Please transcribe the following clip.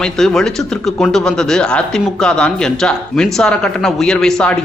அமைத்து வெளிச்சத்திற்கு கொண்டு வந்தது அதிமுக தான் என்றார். மின்சார கட்டண உயர்வை சாடி.